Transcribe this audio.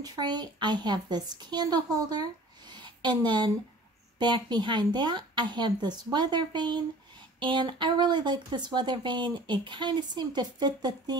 Tray, I have this candle holder, and then back behind that, I have this Weathervane, and I really like this weather vane. It kind of seemed to fit the theme.